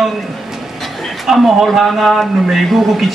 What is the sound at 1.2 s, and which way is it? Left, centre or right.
A man's voice, centre.